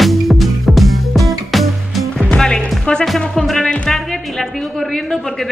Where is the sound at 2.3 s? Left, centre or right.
Centre.